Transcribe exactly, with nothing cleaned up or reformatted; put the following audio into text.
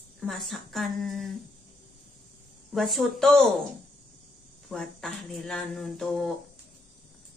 Masakan buat soto, buat tahlilan untuk.